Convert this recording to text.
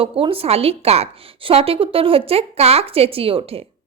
শকুন, শালিক, কাক। সঠিক উত্তর হচ্ছে কাক চেঁচিয়ে ওঠে।